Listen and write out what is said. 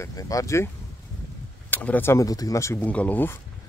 Jak najbardziej. Wracamy do tych naszych bungalowów.